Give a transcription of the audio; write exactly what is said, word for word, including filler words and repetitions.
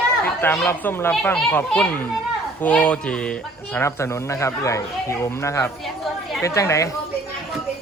ติดตามรับส้มรับฟังขอบคุณผู้ที่สนับสนุนนะครับเอื่อยพี่อมนะครับ เป็นจังไหน